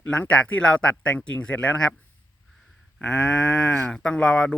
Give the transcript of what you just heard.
หลังจากที่เราตัดแต่งกิ่งเสร็จแล้วนะครับ ต้องรอดู